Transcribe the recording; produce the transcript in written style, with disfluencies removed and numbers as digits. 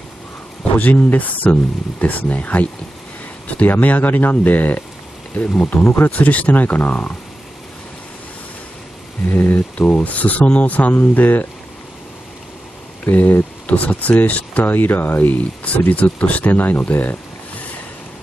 個人レッスンですね。はい。ちょっとやめ上がりなんで、もうどのくらい釣りしてないかな。裾野さんで、撮影した以来、釣りずっとしてないので、